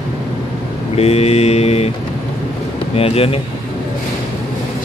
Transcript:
Beli ini aja nih.